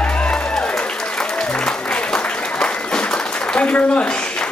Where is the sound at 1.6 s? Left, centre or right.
Left.